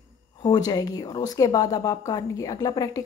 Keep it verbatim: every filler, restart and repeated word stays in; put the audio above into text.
हो जाएगी। और उसके बाद अब आपका ये अगला प्रैक्टिकल।